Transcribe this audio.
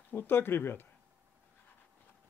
Вот так, ребята.